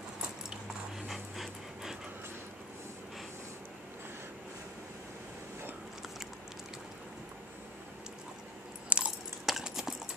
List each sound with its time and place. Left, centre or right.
1.0 s dog: centre
8.8 s keys jangling: right
9.5 s typing: centre